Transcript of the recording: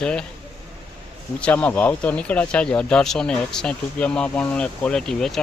છે. ઊંચામાં ભાવ તો નીકળ્યા છે આજે 1861 રૂપિયામાં પણ એક ક્વોલિટી વેચાણ.